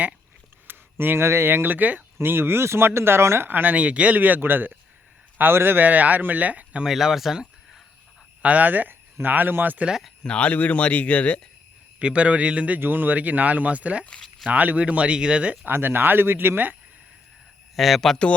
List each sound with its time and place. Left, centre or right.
0.7 s speech: right
2.2 s speech: right
3.4 s speech: right
5.8 s speech: right
6.8 s speech: centre
8.4 s speech: right
10.2 s speech: left
11.9 s speech: right
12.8 s speech: right
15.6 s speech: right
17.7 s speech: centre